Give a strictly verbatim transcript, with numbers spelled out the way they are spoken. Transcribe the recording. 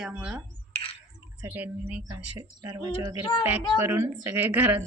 त्यामुळं सगळ्यांनी नाही का असे दरवाजे वगैरे पॅक करून सगळे घरात.